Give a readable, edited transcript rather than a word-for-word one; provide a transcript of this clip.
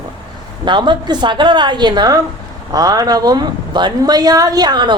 நமக்கு சகலராகிய நாம் ஆணவம் வன்மையாகிய ஆணவம்.